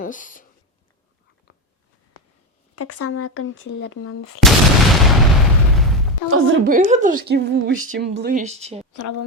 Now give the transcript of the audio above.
Так само, як консилер нанесла. А зроби його трошки вужчим, ближче. Зробимо.